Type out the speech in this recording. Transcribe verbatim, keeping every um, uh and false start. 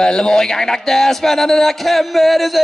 Elleve år i gang, det er spennende der. Hvem er det som